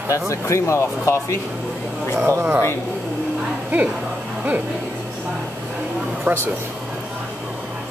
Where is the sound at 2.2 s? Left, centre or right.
Right.